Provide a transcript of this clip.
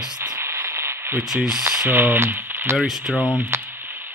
which is very strong.